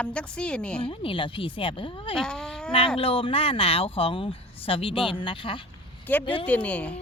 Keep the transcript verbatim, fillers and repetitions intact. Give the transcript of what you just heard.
ำจังซี่นี่ เอ้ยนี่แหละพี่แซ่บเอ้ย นางโลมหน้าหนาวของสวีเดนนะคะ เก็บอยู่ตินี่